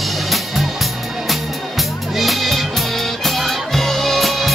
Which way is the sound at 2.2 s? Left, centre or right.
Centre.